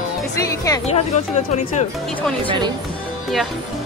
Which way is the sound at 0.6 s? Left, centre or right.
Centre.